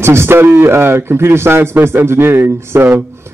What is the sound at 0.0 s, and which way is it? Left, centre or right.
A man's voice, right.